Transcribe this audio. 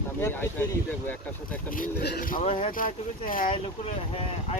আমি আইসা কি দেখবো, একটার সাথে একটা মিল নেই। আবার হ্যাঁ তো হয়তো কইছে, হ্যাঁ লোক হ্যাঁ।